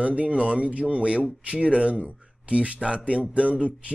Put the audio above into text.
Em nome de um eu tirano que está tentando